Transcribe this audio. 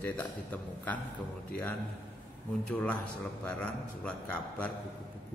Cetak ditemukan, kemudian muncullah selebaran surat kabar, buku-buku.